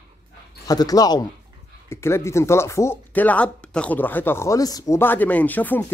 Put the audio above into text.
هتطلعوا الكلاب دي تنطلق فوق تلعب تاخد راحتها خالص، وبعد ما ينشفهم.